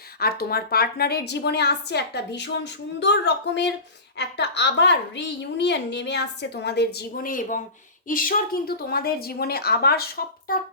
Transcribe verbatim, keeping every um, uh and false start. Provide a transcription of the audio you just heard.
আর তোমার পার্টনারের জীবনে আসছে একটা ভীষণ সুন্দর রকমের একটা আবার রিইউনিয়ন নেমে আসছে তোমাদের জীবনে, এবং ঈশ্বর কিন্তু তোমাদের জীবনে আবার সবটা।